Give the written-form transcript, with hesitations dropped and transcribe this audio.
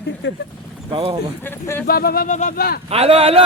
बाबा बाबा. बाबा बाबा बाबा. आलो आलो.